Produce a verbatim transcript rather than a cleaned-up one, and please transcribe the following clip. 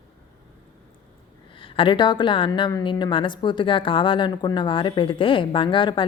అరిటాకుల అన్నం నిన్ను మనస్ఫూర్తిగా కావాలనుకున్న వారు పెడితే బంగారు.